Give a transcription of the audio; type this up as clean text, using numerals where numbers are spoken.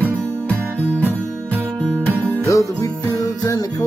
Though the wheat fields and the